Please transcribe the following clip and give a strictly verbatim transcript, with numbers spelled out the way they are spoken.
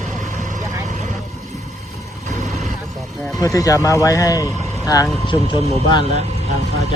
เพื่อที่จะมาไว้ให้ทางชุมชนหมู่บ้านและทางพระอาจารย์